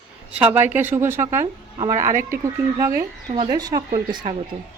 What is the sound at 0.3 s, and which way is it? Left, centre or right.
Speech, right.